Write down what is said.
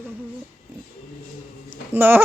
No.